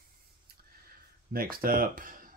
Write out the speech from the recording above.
Next up,